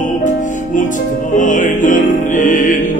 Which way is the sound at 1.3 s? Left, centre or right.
Left.